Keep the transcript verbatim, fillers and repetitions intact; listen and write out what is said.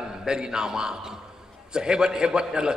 dari nama. Sehebat-hebatnya.